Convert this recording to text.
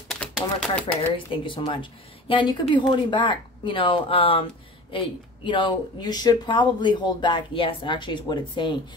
One more card for Aries. Thank you so much. Yeah, and you could be holding back, you know, you should probably hold back. Yes, actually is what it's saying.